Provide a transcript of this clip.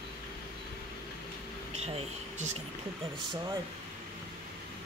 Okay, just going to put that aside.